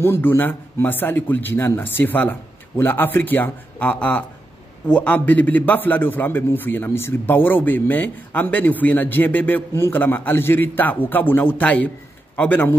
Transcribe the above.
Mun donna Masalikul Jinan na sefa la. O la Afiriki yan, a belebeleba fila de fila an bɛ mun f'u ɲɛna. Misiriba wɛrɛw bɛ yen, mais an bɛ nin f'u ɲɛna, diɲɛ bɛɛ bɛ mun kalama. Algérie ta, o ka bon n'aw ta ye. Aw bɛna mun.